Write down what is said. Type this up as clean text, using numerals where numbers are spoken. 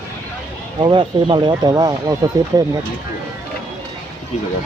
เราแวะซื้อมาแล้วแต่ว่าเราจะซื้อเพิ่มครับ กินกับ